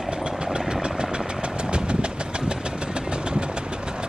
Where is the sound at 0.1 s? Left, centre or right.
Right.